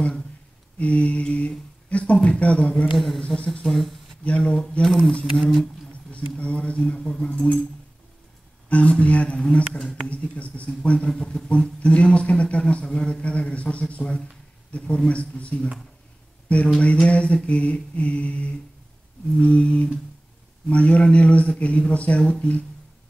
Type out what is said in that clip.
Es complicado hablar del agresor sexual, ya lo mencionaron las presentadoras de una forma muy amplia de algunas características que se encuentran, porque tendríamos que meternos a hablar de cada agresor sexual de forma exclusiva. Pero la idea es de que mi mayor anhelo es de que el libro sea útil.